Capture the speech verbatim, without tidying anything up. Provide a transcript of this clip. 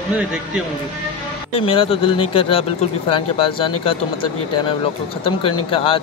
देखते होंगे। मेरा तो दिल नहीं कर रहा बिल्कुल भी फरहान के पास जाने का, तो मतलब ये टाइम है व्लॉग को ख़त्म करने का। आज।